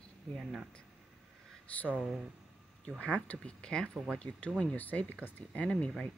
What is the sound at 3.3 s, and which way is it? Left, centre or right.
Speech, centre.